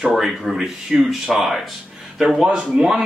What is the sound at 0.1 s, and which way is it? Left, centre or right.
Speech, centre.